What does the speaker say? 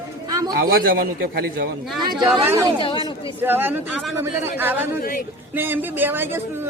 આવવા જવાનું કે ખાલી જવાનું? જવાનું 30 કિલોમીટર, આવવાનું ને એમ બી 2 વાગે.